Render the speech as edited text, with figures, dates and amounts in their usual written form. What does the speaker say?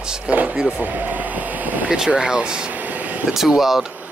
It's gonna be beautiful. Picture a house. The two wild.